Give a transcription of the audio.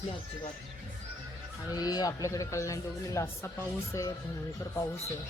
नाही अजिबात. आणि आपल्याकडे कल्याण डोंबिवलीला असा पाऊस आहे, भयंकर पाऊस आहे.